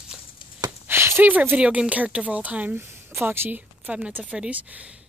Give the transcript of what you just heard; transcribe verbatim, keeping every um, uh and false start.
Favorite video game character of all time, Foxy, Five Nights at Freddy's.